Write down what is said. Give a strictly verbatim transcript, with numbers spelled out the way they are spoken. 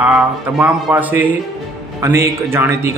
આ તમામ પાસે અનેક જાણીતી.